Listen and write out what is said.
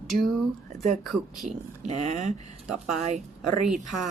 Do the cooking นะต่อไปรีดผ้า